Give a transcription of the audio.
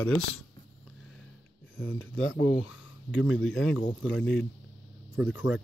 That is, and that will give me the angle that I need for the correct.